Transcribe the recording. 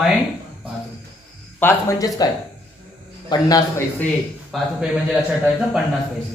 5 रुपये. 5 म्हणजेच काय? 50 पैसे. 5 रुपये म्हणजे लक्षात ठेवायचं 50 पैसे.